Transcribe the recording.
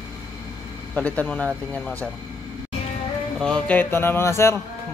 Palitan muna natin yan mga sir. Okay, ito na mga sir.